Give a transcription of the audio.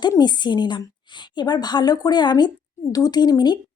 মিশিয়ে নিলাম। এবার ভালো করে আমি 2-3 মিনিট।